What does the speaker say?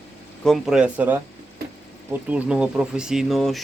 Компресора потужного професійного.